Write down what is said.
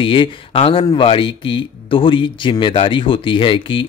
लिए आंगनवाड़ी की दोहरी जिम्मेदारी होती है कि।